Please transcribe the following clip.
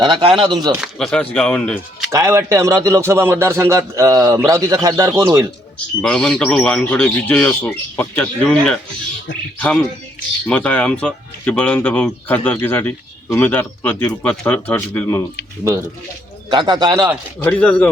दादा, काय ना तुमचं? प्रकाश गावंडे. काय वाटतंय, अमरावती लोकसभा मतदारसंघात अमरावतीचा खासदार कोण होईल? बळवंतभाऊ वानखडे विजयी असो, पक्क्यात लिहून घ्या. ठाम मत आहे आमचं की बळवंतभाऊ खासदारकीसाठी उमेदवार प्रतिरूपात ठरतील म्हणून. बरं काका, काय ना? हरिदास.